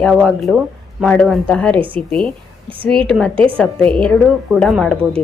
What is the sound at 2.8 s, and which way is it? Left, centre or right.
Speech, right.